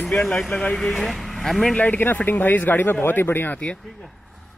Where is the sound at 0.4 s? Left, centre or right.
Centre.